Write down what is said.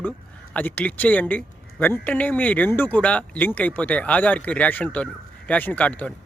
అది క్లిక్ చేయండి. వెంటనే మీ రెండు కూడా లింక్ అయిపోతాయి ఆధార్కి రేషన్ కార్డుతో.